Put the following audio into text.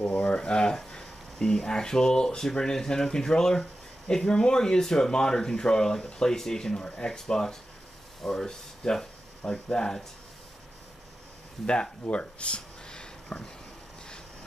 For the actual Super Nintendo controller. If you're more used to a modern controller like a PlayStation or Xbox or stuff like that, that works.